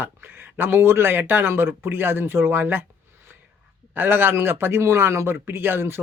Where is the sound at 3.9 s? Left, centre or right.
Right.